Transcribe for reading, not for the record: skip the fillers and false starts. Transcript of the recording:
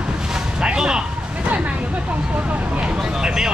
来，够吗？没在买，有没有放多肉片？哎，没有。